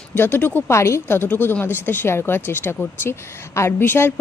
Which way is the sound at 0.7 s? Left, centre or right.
Left.